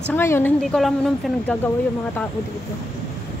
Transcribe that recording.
Sa ngayon, hindi ko alam anong pinaggagawa yung mga tao dito.